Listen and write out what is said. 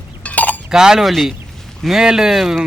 கால் வலி, மேல்.